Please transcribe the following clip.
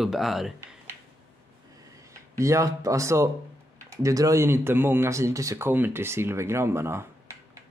Är. Japp, alltså. Det dröjer inte många sidor tills jag kommer till silvergrabbarna.